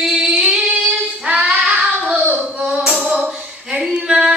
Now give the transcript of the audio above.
Is powerful and